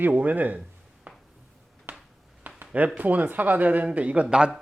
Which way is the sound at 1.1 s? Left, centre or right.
Right.